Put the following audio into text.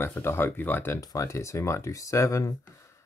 Method I hope you've identified here. So we might do 7.